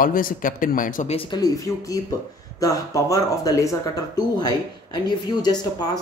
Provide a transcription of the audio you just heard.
Always kept in mind. So basically, if you keep the power of the laser cutter too high and if you just pass